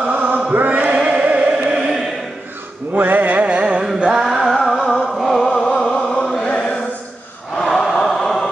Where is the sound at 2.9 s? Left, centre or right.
Right.